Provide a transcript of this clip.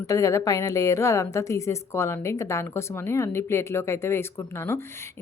ఉంటుంది కదా పైన లేయరు, అదంతా తీసేసుకోవాలండి. ఇంకా దానికోసమని అన్ని ప్లేట్లోకి అయితే వేసుకుంటున్నాను.